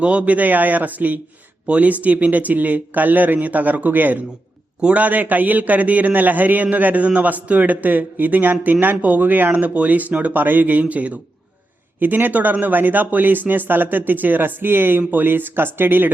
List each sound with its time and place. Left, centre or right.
0.0 s a man's voice: right